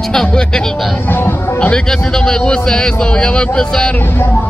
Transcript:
Mucha vuelta. A mí casi no me gusta esto, ya va a empezar.